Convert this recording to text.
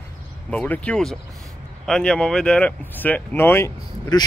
Baule chiuso. Andiamo a vedere se noi riusciamo.